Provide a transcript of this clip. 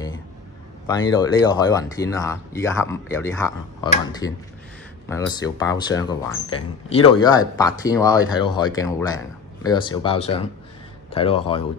翻呢度呢個海雲天啦嚇，依家黑有啲黑啊，海雲天，咪個小包廂個環境。呢度如果係白天嘅話，可以睇到海景好靚。呢個小包廂睇到個海好。